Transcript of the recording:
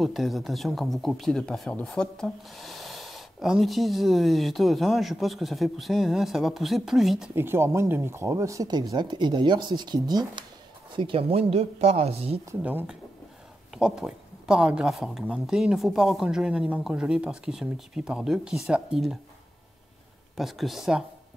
Hypothèse. Attention quand vous copiez de ne pas faire de faute. On utilise végétaux, je suppose que ça fait pousser, ça va pousser plus vite et qu'il y aura moins de microbes, c'est exact. Et d'ailleurs, c'est ce qui est dit, c'est qu'il y a moins de parasites, donc 3 points. Paragraphe argumenté, il ne faut pas recongeler un aliment congelé parce qu'il se multiplie par deux. Qui ça, il? Parce que ça,